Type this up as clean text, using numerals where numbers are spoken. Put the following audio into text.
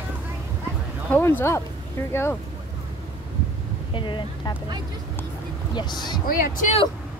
Cohen's up. Here we go. Hit it in. Tap it in. Yes. Oh yeah, two.